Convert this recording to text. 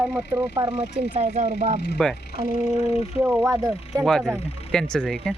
Mathur form चिंचायचा रुबाब. आणि हे वादळ त्यांचाच वादळ आहे. त्यांचंच आहे का?